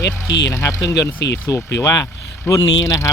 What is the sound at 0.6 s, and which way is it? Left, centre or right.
Speech, left.